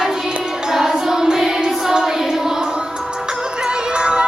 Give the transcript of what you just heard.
Разом ми відстоїмо. Україна.